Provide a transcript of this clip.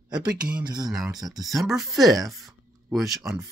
Epic Games has announced that December 5th, which